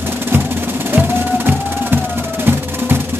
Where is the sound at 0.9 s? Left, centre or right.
Right.